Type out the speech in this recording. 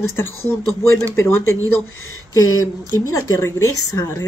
A estar juntos, vuelven, pero han tenido que, y mira que regresa.